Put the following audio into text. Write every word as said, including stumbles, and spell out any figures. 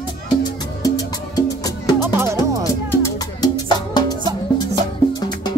Vamos a ver, vamos a ver. Sa, sa, sa.